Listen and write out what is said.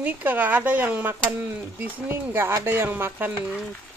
Ini kagak ada yang makan di sini, nggak ada yang makan.